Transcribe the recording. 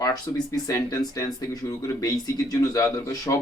Parts of speech, sentence, tense থেকে শুরু করে বেসিকের জন্য যা দরকার সব।